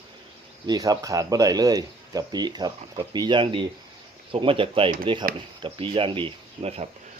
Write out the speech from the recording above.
นี่ครับขาดบ่ได้เลยกะปิครับกะปิย่างดี ส่งมาจากไต้ไปด้วยครับนี่กะปิย่างดีนะครับ